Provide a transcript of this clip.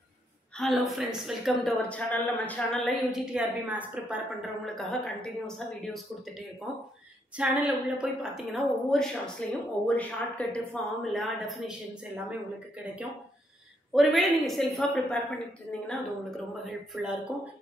Hello friends, welcome to our channel. நம்ம சேனலில் UGTRB maths prepare பண்ணுறவங்களுக்காக கண்டினியூஸாக வீடியோஸ் கொடுத்துட்டே இருக்கோம். சேனலில் உள்ளே போய் பார்த்தீங்கன்னா ஒவ்வொரு ஷார்ட்ஸ்லையும் ஒவ்வொரு shortcut, formula, definitions எல்லாமே உங்களுக்கு கிடைக்கும். ஒருவேளை நீங்கள் செல்ஃபாக ப்ரிப்பேர் பண்ணிட்டு இருந்தீங்கன்னா அது உங்களுக்கு ரொம்ப ஹெல்ப்ஃபுல்லாக இருக்கும்.